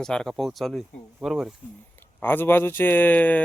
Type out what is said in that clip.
सारखा पाऊस चालू आहे. हो. बरोबर आहे. आजूबाजूचे.